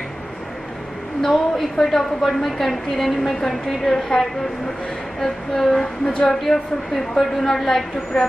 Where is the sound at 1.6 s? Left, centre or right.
Centre.